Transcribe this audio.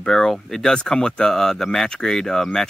Barrel. It does come with the match grade match.